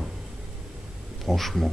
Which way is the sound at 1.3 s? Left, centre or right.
Centre.